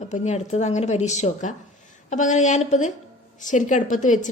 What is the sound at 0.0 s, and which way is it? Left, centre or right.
A woman's voice, left.